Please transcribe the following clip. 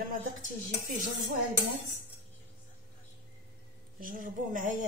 المذاق تيجي فيه. جربوها البنات، جربوه معايا.